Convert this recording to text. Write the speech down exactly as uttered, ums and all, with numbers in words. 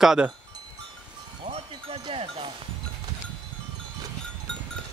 Cada. Pode cadê?